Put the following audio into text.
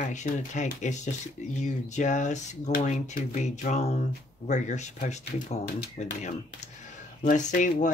Action to take. It's just you just going to be drawn where you're supposed to be going with them. Let's see what.